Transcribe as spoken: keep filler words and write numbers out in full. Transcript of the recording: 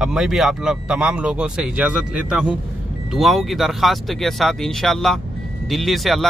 अब मैं भी आप लोग तमाम लोगों से इजाज़त लेता हूँ दुआओं की दरख्वास्त के साथ। इंशाअल्लाह दिल्ली से अल्लाह।